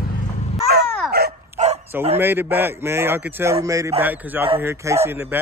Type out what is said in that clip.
So we made it back, man. Y'all can tell we made it back because y'all can hear Casey in the back.